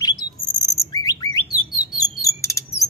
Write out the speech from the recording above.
(no speech)